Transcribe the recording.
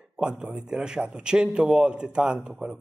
Quanto avete lasciato, 100 volte tanto quello.